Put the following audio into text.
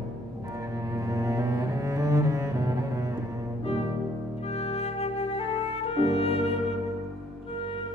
(no speech)